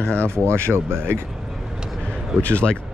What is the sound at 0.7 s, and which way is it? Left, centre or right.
Speech, right.